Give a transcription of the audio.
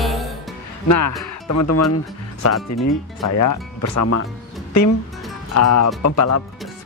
Nah, teman-teman, saat ini saya bersama tim pembalap.